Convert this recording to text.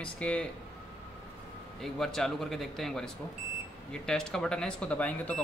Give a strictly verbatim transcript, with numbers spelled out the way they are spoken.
इसके एक बार चालू करके देखते हैं एक बार इसको। ये टेस्ट का बटन है, इसको दबाएंगे तो।